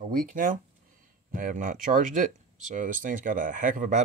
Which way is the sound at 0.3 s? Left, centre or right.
Right.